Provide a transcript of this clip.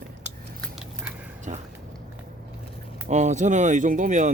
자, 저는 이 정도면.